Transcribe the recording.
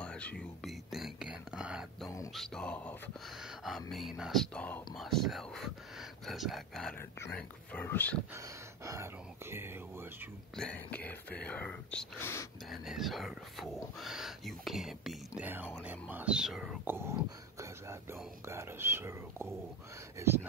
You be thinking I don't starve. I mean, I starve myself, 'cause I gotta drink first. I don't care what you think. If it hurts, then it's hurtful. You can't be down in my circle, 'cause I don't got a circle. It's not.